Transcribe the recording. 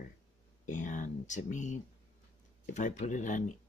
And to me, if I put it on